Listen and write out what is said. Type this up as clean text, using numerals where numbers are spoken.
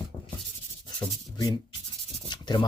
Щоб він тримав.